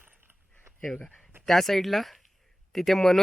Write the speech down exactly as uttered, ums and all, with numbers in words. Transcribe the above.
हे बघा, त्या साईडला तिथे मनोज.